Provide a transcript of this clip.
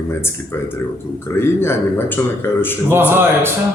Німецькі патріоти Україні, а Німеччина каже, що ні, Вагаються.